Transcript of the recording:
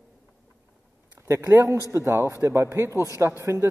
Der Klärungsbedarf, der bei Petrus stattfindet,